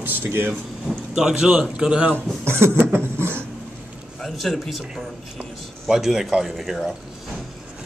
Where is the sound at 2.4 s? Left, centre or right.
Right.